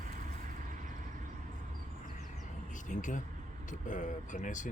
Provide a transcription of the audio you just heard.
Ich denke, Brennnesseln.